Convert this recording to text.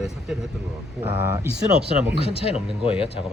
삭제를 했던 것 같고. 아, 있으나 없으나 뭐 큰 차이는 없는 거예요? 작업.